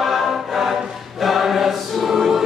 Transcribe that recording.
Tanah.